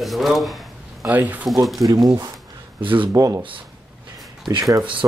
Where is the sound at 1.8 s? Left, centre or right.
Right.